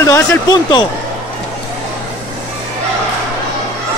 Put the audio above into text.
Hace el punto.